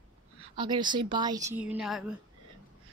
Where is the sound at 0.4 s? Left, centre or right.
Centre.